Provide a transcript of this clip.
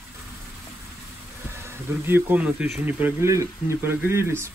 Другие комнаты еще не прогрелись.